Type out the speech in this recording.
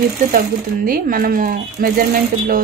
Width తగ్గుతుంది. మనము measurement blouse.